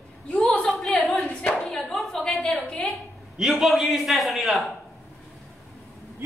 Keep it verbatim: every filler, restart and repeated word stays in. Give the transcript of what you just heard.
You also play a role in this family. Don't forget that, okay? You both give me stress only lah.